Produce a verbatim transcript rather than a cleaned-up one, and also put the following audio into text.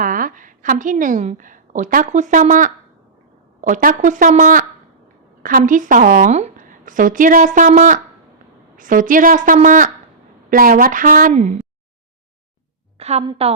คำที่หนึ่งโอตาคุซามะ โอตาคุซามะ คำที่สองโซจิราซามะ โซจิราซามะ แปลว่าท่าน คำต่อ